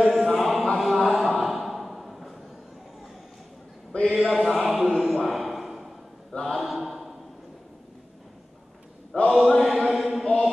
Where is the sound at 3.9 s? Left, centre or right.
Left.